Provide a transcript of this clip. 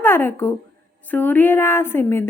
వరకు సూర్యరాశి మీద.